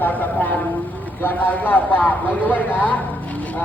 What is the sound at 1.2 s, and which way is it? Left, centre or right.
Speech, left.